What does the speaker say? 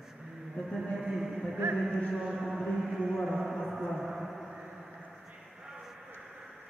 Татами 1. Победу одержал Андрей Уваров, Москва.